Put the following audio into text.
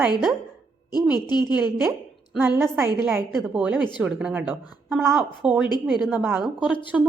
Side ഈ മെറ്റീരിയലിന്റെ നല്ല സൈഡിലായിട്ട് ഇതുപോലെ വെച്ച് കൊടുക്കണം കേട്ടോ. നമ്മൾ ആ ഫോൾഡിങ് വരുന്ന ഭാഗം കുറച്ചൊന്ന്